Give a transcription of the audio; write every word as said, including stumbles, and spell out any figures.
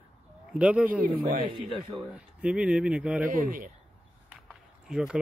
Da, da, da, da, Și Nu mai da. deschid așa o dată. E bine, e bine că are acolo. E bine. Joacă.